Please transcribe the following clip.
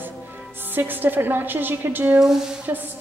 6 different matches you could do. Just